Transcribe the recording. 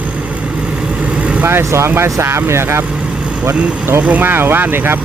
บ่าย 2บ่าย 3เนี่ยครับฝนตกลงมาว่านนี่ครับ